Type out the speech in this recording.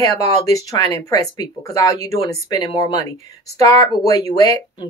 Have all this trying to impress people, because all you're doing is spending more money. Start with where you at and